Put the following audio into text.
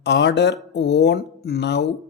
Order own now.